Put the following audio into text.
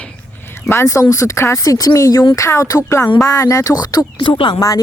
บ้านทรงสุดคลาสสิกที่มียุ้งข้าวทุกหลังบ้านนะทุกทุกทุกหลังบ้าน